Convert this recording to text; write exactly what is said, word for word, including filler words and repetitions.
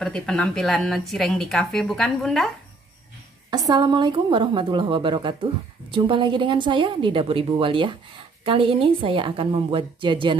Seperti penampilan cireng di kafe, bukan Bunda? Assalamualaikum warahmatullahi wabarakatuh. Jumpa lagi dengan saya di Dapur Ibu Waliyah. Kali ini saya akan membuat jajanan.